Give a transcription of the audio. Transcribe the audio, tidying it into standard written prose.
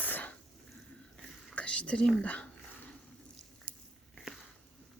Karıştırayım da.